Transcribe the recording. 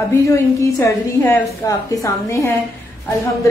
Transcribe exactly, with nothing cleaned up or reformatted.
अभी जो इनकी सर्जरी है उसका आपके सामने है। अल्हम्दुलिल्लाह।